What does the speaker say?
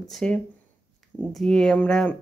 দিয়ে আমরা।